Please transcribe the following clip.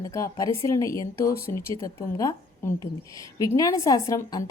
కనుక పరిశీలన ఎంతో సునిశ్చితత్వంగా ఉంటుంది. విజ్ఞాన శాస్త్రం.